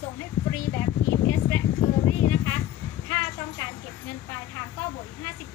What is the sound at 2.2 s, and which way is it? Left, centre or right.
A woman's voice, centre.